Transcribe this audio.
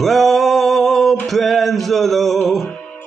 Open the door.